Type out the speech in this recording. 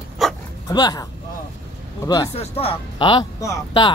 قباحه. قباحه. طاع. ها؟ طاع. طاع.